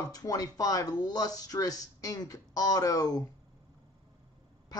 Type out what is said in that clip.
Of 25 Lustrous Ink Auto.